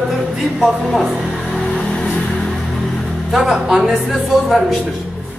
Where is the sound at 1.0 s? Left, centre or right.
Centre.